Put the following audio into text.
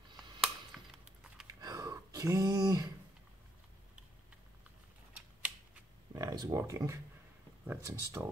Okay. Yeah, it's working. Let's install